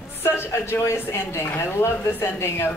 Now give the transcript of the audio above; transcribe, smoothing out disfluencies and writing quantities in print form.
Such a joyous ending. I love this ending of